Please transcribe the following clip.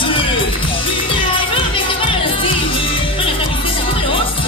Nuevamente para Brasil, con la camiseta número 11.